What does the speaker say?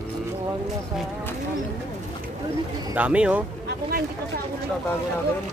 Ang dami oh. Ako nga hindi ko sa ulo.